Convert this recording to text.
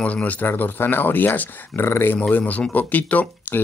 Nuestras dos zanahorias, removemos un poquito.